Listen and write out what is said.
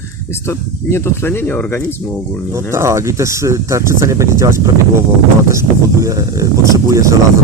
Jest to niedotlenienie organizmu ogólnie, nie? No tak, i też tarczyca nie będzie działać prawidłowo, bo ona też potrzebuje żelaza.